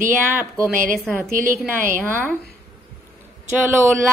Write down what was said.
दिया आपको मेरे साथ ही लिखना है। हाँ, चलो।